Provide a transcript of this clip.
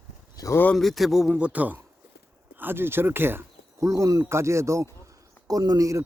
저 밑에 부분부터 아주 저렇게 굵은 가지에도 꽃눈이 이렇게.